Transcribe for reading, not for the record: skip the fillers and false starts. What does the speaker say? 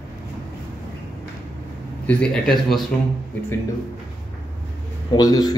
This is the attached washroom with window. All those.